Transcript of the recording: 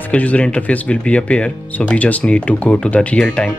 Graphical user interface will be appear, so we just need to go to the real-time.